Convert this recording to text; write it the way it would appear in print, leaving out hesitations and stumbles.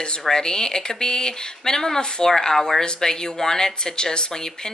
Is ready. It could be minimum of 4 hours, but you want it to just, when you pinch